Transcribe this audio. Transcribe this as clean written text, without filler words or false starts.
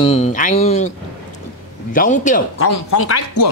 Anh giống kiểu phong cách của.